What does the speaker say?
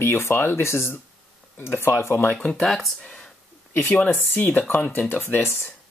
file. This is the file for my contacts. If you want to see the content of this,